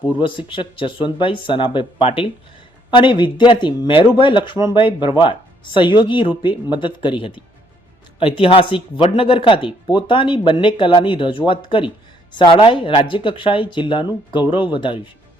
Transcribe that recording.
પૂર્વ શિક્ષક જસવંતભાઈ સનાભાઈ પાટીલ અને વિદ્યાર્થી મેરુભાઈ લક્ષ્મણભાઈ ભરવાડ સહયોગી રૂપે મદદ કરી હતી. ઐતિહાસિક વડનગર ખાતે પોતાની બંને કલાની રજૂઆત કરી શાળાએ રાજ્યકક્ષાએ જિલ્લાનું ગૌરવ વધાર્યું છે.